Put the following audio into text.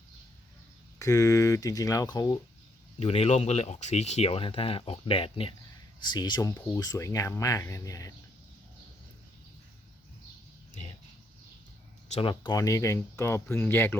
คือจริงๆแล้วเขา อยู่ในร่มก็เลยออกสีเขียวนะถ้าออกแดดเนี่ย สีชมพูสวยงามมากนะเนี่ย สำหรับกอนี้เองก็เพิ่งแยก